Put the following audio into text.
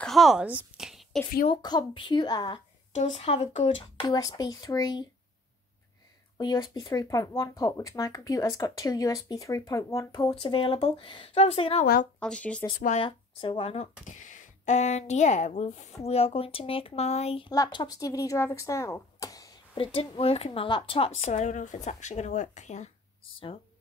Because if your computer does have a good USB 3 or USB 3.1 port, which my computer's got two USB 3.1 ports available, so I was thinking, oh well, I'll just use this wire, so why not? And yeah, we are going to make my laptop's DVD drive external. But it didn't work in my laptop, so I don't know if it's actually going to work here. So.